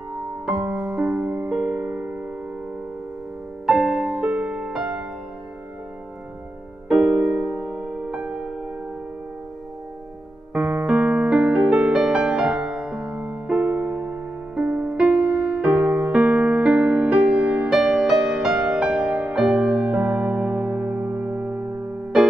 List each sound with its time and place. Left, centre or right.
0.7 s music: centre
3.6 s music: centre
4.1 s music: right
6.9 s music: centre
10.5 s electric piano: right; by 12.4 s centre
12.4 s music: centre
17.6 s music: centre; by 21.9 s right